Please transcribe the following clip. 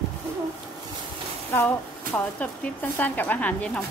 เราขอจบคลิปสั้นๆกับอาหารเย็นของ